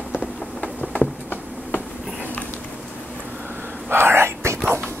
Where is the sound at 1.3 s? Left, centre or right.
Left.